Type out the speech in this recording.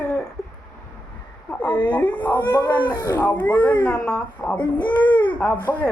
అబ్బగా అబ్బగా నాన్న, అబ్బగా.